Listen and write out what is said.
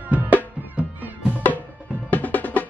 (no speech)